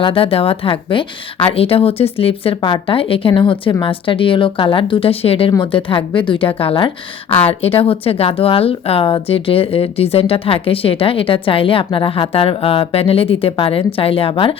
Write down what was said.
আলাদা দেওয়া থাকবে। আর এটা হচ্ছে স্লিভসের পার্টটা, এখানে হচ্ছে mustard yellow colour, দুটা শেডের মধ্যে থাকবে, দুইটা কালার। আর এটা হচ্ছে গাদোয়াল যে ডিজাইনটা থাকে সেটা, এটা চাইলে আপনারা হাতার প্যানেলে দিতে পারেন, চাইলে আবার।